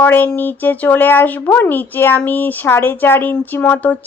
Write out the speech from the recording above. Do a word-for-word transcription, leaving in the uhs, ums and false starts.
পরে নিচে চলে আসব। নিচে আমি সাড়ে চার ইঞ্চি মতো।